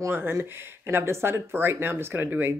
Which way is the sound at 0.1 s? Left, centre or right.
Right.